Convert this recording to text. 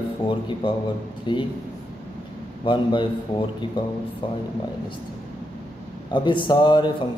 4 की पावर 3, 1/4 की power 5 minus 3। अब ये सारे फंक्शन।